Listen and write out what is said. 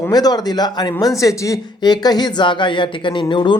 उमेदवार दिला आणि मनसेची एकही जागा या ठिकाणी निवडून.